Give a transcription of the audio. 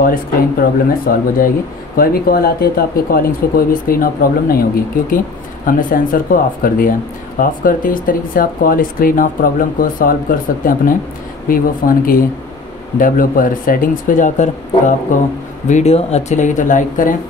Call screen problem है solve हो जाएगी। कोई भी कॉल आती है तो आपके कॉलिंग्स पे कोई भी screen of problem नहीं होगी, क्योंकि हमने सेंसर को ऑफ कर दिया है। ऑफ करते ही इस तरीके से आप call screen of problem को सॉल्व कर सकते हैं अपने वीवो फ़ोन की डेवलपर सेटिंग्स पे जाकर। तो आपको वीडियो अच्छी लगी तो लाइक करें।